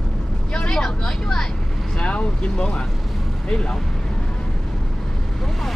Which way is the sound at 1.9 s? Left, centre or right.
Left.